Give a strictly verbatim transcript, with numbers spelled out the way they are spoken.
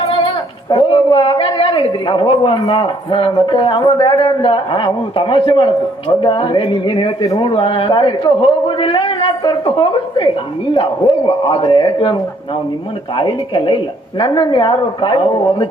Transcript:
ಹೋಗುವ. ಯಾರು ಯಾರು ಹೇಳಿದ್ರಿ? ನಾ ಹೋಗುವ ಅನ್ನ. ಹಾ, ಮತ್ತೆ ಅವ ಬೇಡ ಅಂದ. ಹಾ, ಅವನು ತಮಾಷೆ ಮಾಡದ್ದು. ಹೌದಾ? ಅಂದ್ರೆ ನೀನ್ ಏನ್ ಹೇಳ್ತೇ ನೋಡುವ ಅಂತ ಹೇಳಿ. ಕರ್ಕ ಹೋಗುದಿಲ್ಲ, ನಾ ಕರ್ಕ ಹೋಗುತ್ತೆ. ಇಲ್ಲ, ಹೋಗುವ. ಆದ್ರೆ ಏನು? ನಾವು ನಿಮ್ಮನ್ನು ಕಾಯಲಿಕ್ಕೆಲ್ಲ ಇಲ್ಲ. ನನ್ನನ್ನು ಯಾರು ಕಾಯ ನಾವು ಒಂದು.